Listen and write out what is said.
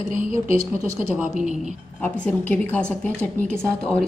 लग रहे हैं और टेस्ट में तो इसका जवाब ही नहीं है। आप इसे रूखे भी खा सकते हैं चटनी के साथ और।